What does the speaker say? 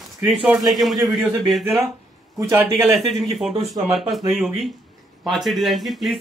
Screenshot लेके मुझे video से भेज देना। कुछ आर्टिकल ऐसे जिनकी फोटो हमारे पास नहीं होगी, 5-6 डिजाइन की, प्लीज।